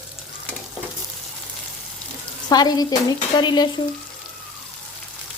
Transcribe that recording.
સારી રીતે મિક્સ કરી લેશું.